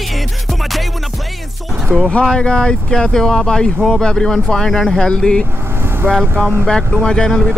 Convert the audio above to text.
For my day when I'm playing sold. So hi guys, कैसे हो आप? I hope everyone fine and healthy. Welcome back to my channel with